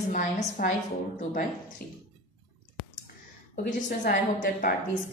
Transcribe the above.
Minus 5 4 2 by 3. Okay, students, I hope that part B is